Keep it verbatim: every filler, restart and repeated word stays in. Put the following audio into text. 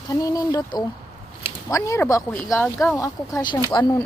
Kaninindot oh. Mo ani ra ba ako igagaw? Ako ka siyang kuanon.